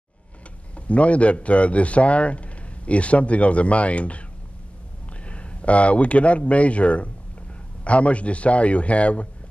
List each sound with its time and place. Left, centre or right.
0.7 s a man's voice: left
5.2 s a man's voice: left